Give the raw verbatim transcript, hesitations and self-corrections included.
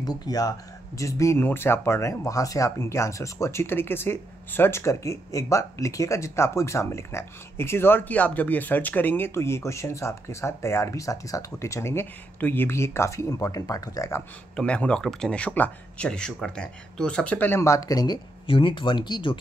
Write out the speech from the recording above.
Book या जिस भी नोट से आप पढ़ रहे हैं वहाँ से आप इनके आंसर्स को अच्छी तरीके से सर्च करके एक बार लिखिएगा जितना आपको एग्जाम में लिखना है। एक चीज़ और कि आप जब ये सर्च करेंगे तो ये क्वेश्चंस आपके साथ तैयार भी साथ ही साथ होते चलेंगे, तो ये भी एक काफ़ी इंपॉर्टेंट पार्ट हो जाएगा। तो मैं हूँ डॉक्टर प्रचन्य शुक्ला, चलिए शुरू करते हैं। तो सबसे पहले हम बात करेंगे यूनिट वन की, जो।